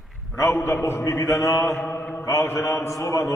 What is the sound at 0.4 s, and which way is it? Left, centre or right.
Speech, left.